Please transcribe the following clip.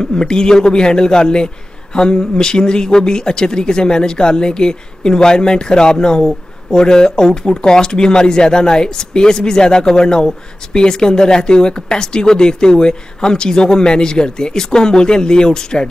Material को भी handle कर लें, हम मशीनरी को भी अच्छे तरीके से मैनेज कर लें कि इन्वायरमेंट ख़राब ना हो और आउटपुट कॉस्ट भी हमारी ज़्यादा ना आए, स्पेस भी ज़्यादा कवर ना हो। स्पेस के अंदर रहते हुए कैपेसिटी को देखते हुए हम चीज़ों को मैनेज करते हैं। इसको हम बोलते हैं लेआउट स्ट्रेटजी।